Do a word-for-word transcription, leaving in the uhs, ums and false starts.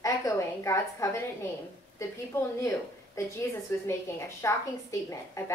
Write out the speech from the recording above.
Echoing God's covenant name, the people knew that Jesus was making a shocking statement about.